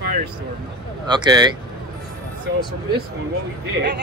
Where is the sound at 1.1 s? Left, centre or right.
Centre.